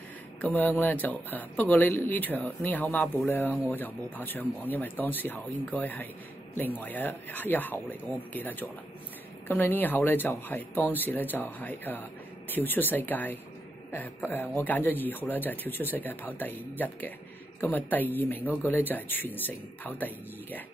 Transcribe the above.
咁樣咧就不過呢場呢口孖寶咧，我就冇跑上網，因為當時候應該係另外一口嚟，我唔記得咗啦。咁咧呢口咧就係當時咧就係跳出世界，我揀咗2號咧就係跳出世界跑第一嘅，咁啊第二名嗰個咧就係全城跑第二嘅。